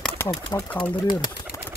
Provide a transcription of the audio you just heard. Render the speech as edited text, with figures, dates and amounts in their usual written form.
Ufak ufak kaldırıyoruz.